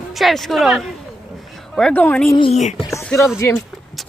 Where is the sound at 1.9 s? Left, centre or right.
Left.